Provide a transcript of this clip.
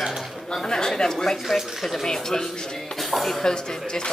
I'm not sure that's quite correct because it may have changed. He posted just